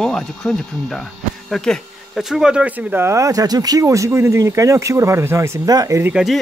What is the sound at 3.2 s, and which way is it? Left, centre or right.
Speech, right.